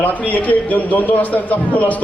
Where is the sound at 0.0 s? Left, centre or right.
Left.